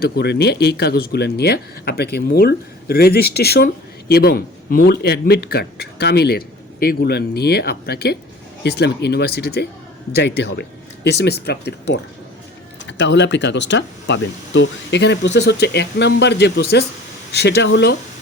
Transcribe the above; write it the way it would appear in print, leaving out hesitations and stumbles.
করে নিয়ে এই কাগজগুলো নিয়ে আপনাকে মূল রেজিস্ট্রেশন এবং মূল অ্যাডমিট কার্ড কামিলের এগুলো নিয়ে আপনাকে ইসলামিক ইউনিভার্সিটিতে যাইতে হবে SMS প্রাপ্তির পর, তাহলে আপনি কাগজটা পাবেন। তো এখানে প্রসেস হচ্ছে 1 নাম্বার যে প্রসেস সেটা হলো